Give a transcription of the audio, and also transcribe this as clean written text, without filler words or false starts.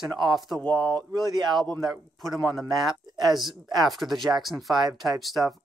And Off the Wall, really the album that put him on the map as after the Jackson 5 type stuff.